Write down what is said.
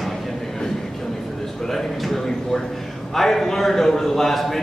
My campaign manager is going to kill me for this, but I think it's really important. I have learned over the last many